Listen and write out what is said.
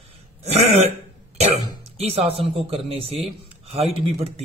इस आसन को करने से हाइट भी बढ़ती।